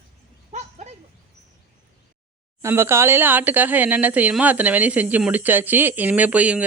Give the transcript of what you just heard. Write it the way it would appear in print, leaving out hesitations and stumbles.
நம்ம காலையில் ஆட்டுக்காக என்னென்ன செய்யணுமோ அத்தனை வேலையும் செஞ்சு முடிச்சாச்சு. இனிமேல் போய் இவங்க.